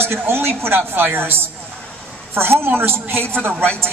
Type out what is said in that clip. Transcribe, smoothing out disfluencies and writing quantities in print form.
Could only put out fires for homeowners who paid for the right to